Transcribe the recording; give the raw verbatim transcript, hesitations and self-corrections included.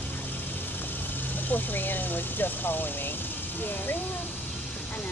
Of course, Rhiannon was just calling me. Yeah. Rhiannon. I know.